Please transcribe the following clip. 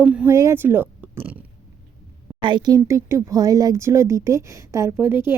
হয়ে গেছিলো, তাই কিন্তু একটু ভয় লাগছিলো দিতে। তারপরে দেখি।